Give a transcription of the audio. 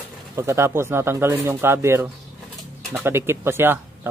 Pagkatapos na tanggalin yung cover, nakadikit pa siya.